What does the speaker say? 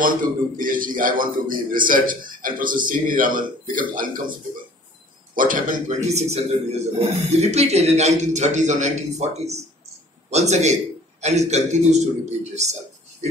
Want to do PhD, I want to be in research, and Professor C.V. Raman becomes uncomfortable. What happened 2600 years ago, he repeated in 1930s or 1940s. Once again, and it continues to repeat itself.